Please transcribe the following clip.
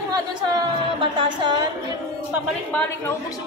Nga doon sa Batasan, yung pabalik-balik, naubos yung